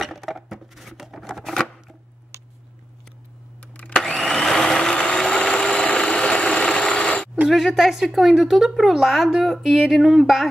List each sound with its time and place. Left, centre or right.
0.0 s patter: centre
1.6 s chopping: centre
3.6 s a sound: left
4.0 s vacuum cleaner: centre
4.5 s vehicle: centre
7.4 s speech: centre